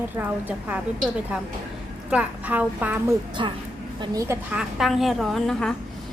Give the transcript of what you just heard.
เราจะพาเพื่อนๆไปทำ กระเพราปลาหมึกค่ะ ตอนนี้กระทะตั้งให้ร้อนนะคะ